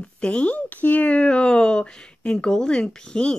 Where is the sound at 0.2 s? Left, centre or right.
Centre.